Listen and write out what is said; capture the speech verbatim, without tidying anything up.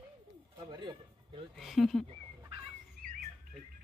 Va para arriba, pues.